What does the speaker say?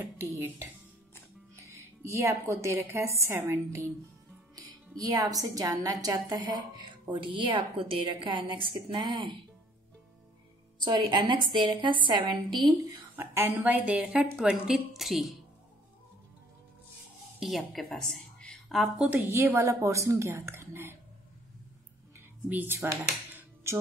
38, ये आपको दे रखा है 17, ये आपसे जानना चाहता है। और ये आपको दे रखा है NX कितना है, सॉरी NX दे रखा है 17 और NY दे रखा है 23। ये आपके पास है। आपको तो ये वाला पोर्शन ज्ञात करना है, बीच वाला।